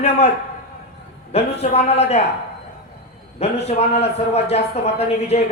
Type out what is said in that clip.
मत धनुष्यबाणाला द्या. धनुष्यबाणाला सर्वात जास्त मतांनी विजय.